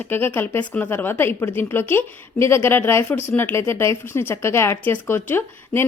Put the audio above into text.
చక్కగా కలిపేసుకున్న తర్వాత ఇప్పుడు దీంట్లోకి మీ దగ్గర డ్రై ఫ్రూట్స్ ఉన్నట్లయితే డ్రై ఫ్రూట్స్ని చక్కగా యాడ్ చేసుకోవచ్చు. నేను